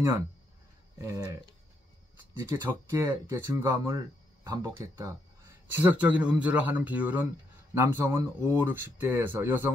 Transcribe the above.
년 이렇게 적게 이렇게 증감을 반복했다. 지속적인 음주를 하는 비율은 남성은 5, 60대에서 여성은